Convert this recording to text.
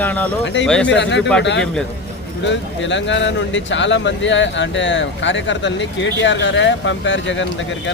తెలంగాణలో వైఎస్ఆర్సీపీ పార్టీకి ఏం లేదు. ఇప్పుడు తెలంగాణ నుండి చాలా మంది అంటే కార్యకర్తల్ని కేటీఆర్ గారే పంపారు జగన్ దగ్గరికి.